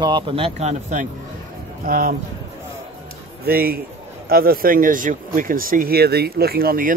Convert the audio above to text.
Top and that kind of thing. The other thing is we can see here, the looking on the